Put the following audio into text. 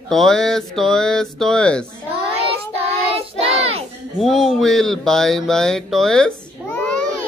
Toys, toys, toys. Toys, toys, toys. Who will buy my toys? Who